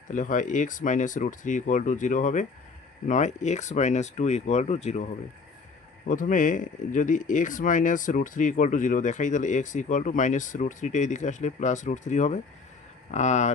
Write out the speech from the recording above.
তাহলে হয় x minus root three equal to zero হবে, নয় x minus two equal to zero হবে। প্রথমে যদি x minus root three equal to zero দেখাই, তাহলে x equal to minus root থ্রিটা এদিকে আসলে plus root three হবে। আর